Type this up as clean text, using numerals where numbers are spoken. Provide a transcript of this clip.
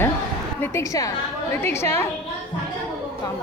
Litiksha, Litiksha.